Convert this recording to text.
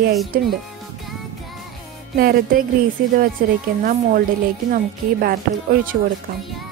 ആയിട്ടുണ്ട്. നേരത്തെ ഗ്രീസ് ചെയ്ത് വച്ചിരിക്കുന്ന മോൾഡിലേക്ക് നമുക്ക് ഈ ബാറ്റർ ഒഴിച്ചു കൊടുക്കാം.